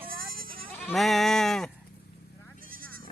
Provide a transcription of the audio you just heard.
May.